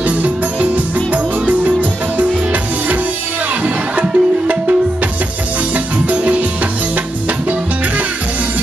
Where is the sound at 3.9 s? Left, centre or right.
Right.